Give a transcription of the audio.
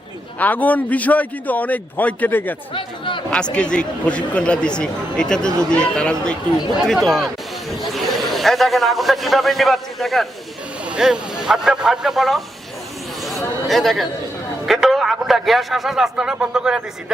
আগুন বিষয় কিন্তু অনেক ভয় কেটে গেছে। আজকে যে প্রশিক্ষণটা দিছি, এটাতে যদি তারা যদি একটু উপকৃত হয়। এই দেখেন আগুনটা কিভাবে নিভাচ্ছি, দেখেন। এই ফাইভটা বলো, এই দেখেন, কিন্তু আগুনটা গ্যাস আসার রাস্তাটা বন্ধ করে দিছি।